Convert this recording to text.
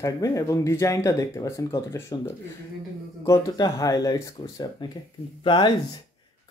থাকবে এবং ডিজাইনটা দেখতে পাচ্ছেন কতটা সুন্দর, কতটা হাইলাইটস করছে আপনাকে। কিন্তু প্রাইস।